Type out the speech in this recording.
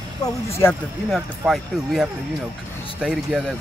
Well, we just have to, have to fight through. We have to, stay together as